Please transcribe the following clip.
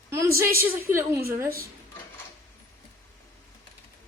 Mądrzejszy za chwilę umrze, wiesz?